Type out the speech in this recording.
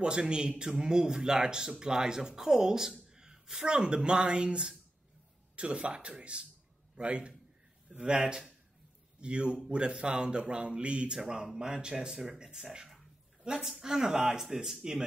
Was a need to move large supplies of coals from the mines to the factories, right? That you would have found around Leeds, around Manchester, etc. Let's analyze this image.